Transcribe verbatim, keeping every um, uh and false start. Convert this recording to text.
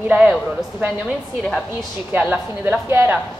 Euro lo stipendio mensile, capisci che alla fine della fiera